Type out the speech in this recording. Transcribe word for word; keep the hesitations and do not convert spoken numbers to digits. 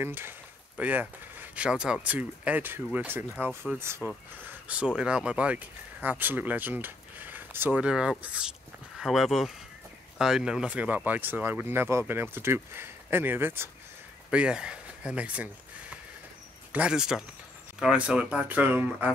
But yeah, shout out to Ed who works in Halfords for sorting out my bike. Absolute legend. Sorted her out. However, I know nothing about bikes, so I would never have been able to do any of it. But yeah, amazing. Glad it's done. Alright, so we're back home.